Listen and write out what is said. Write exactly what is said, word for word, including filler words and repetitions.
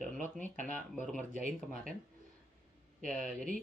Download nih karena baru ngerjain kemarin. Ya, jadi.